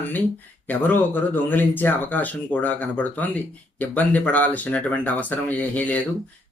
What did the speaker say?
ఎవరో ఒకరు దొంగిలించే అవకాశం కూడా కనపడుతోంది. ఇబ్బంది పడాల్సినటువంటి అవసరం ఏమీ లేదు.